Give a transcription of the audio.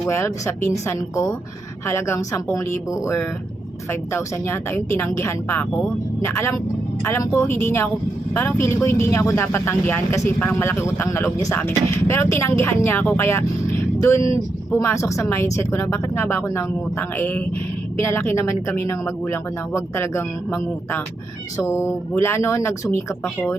12 sa pinsan ko, halagang 10,000 or 5,000 yata yung tinanggihan pa ako. Na alam ko hindi niya ako, parang feeling ko hindi niya ako dapat tanggihan kasi parang malaki utang na loob niya sa amin. Pero tinanggihan niya ako, kaya dun pumasok sa mindset ko na bakit nga ba ako nangutang, eh pinalaki naman kami ng magulang ko na huwag talagang mangutang. So mula noon nagsumikap ako.